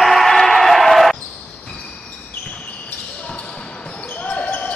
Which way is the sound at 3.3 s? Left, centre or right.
Left.